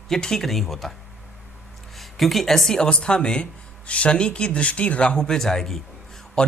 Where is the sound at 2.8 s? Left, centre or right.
Centre.